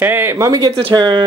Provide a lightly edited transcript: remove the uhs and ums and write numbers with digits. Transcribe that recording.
Okay, mommy gets a turn.